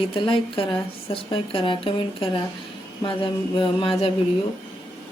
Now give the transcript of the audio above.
तर लाईक करा, सबस्क्राईब करा, कमेंट करा. माझा व्हिडिओ.